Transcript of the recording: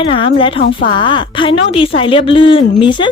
น้ำและท้องฟ้า ภายนอกดีไซน์เรียบลื่น มีเส้น